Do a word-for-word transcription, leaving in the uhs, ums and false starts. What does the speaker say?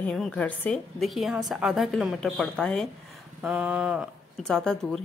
हूँ घर से। देखिए यहाँ से आधा किलोमीटर पड़ता है, ज़्यादा दूर।